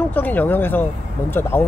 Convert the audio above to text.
실용적인 영역에서 먼저 나온.